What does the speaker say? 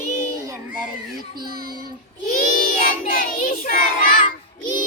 ಎಂದರೆ ಈಟಿ. ಇ ಎಂದರೆ ಈಶ್ವರ.